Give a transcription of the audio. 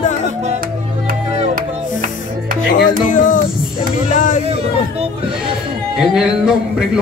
En el nombre de milagro. En el nombre.